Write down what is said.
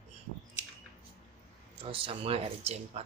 Terus sama RJ45.